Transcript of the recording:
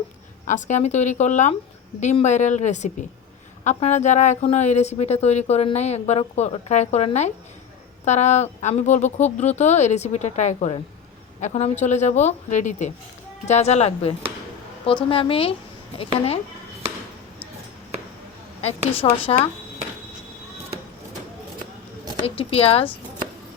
আজকে আমি তৈরি করলাম ডিম ভাইরাল রেসিপি। আপনারা যারা এখনও এই রেসিপিটা তৈরি করেন নাই, একবারও ট্রাই করেন নাই, তারা আমি বলবো খুব দ্রুত এই রেসিপিটা ট্রাই করেন। এখন আমি চলে যাব রেডিতে। যা যা লাগবে। প্রথমে আমি এখানে একটি শসা, একটি পেঁয়াজ,